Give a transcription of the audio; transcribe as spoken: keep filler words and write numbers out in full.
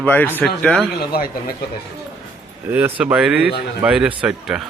বাইরের সাইডটা, এই হচ্ছে বাইরের বাইরের সাইডটা।